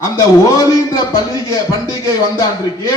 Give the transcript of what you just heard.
அந்த ஹோலின்ற பண்டிகை வந்த அன்றைக்கு.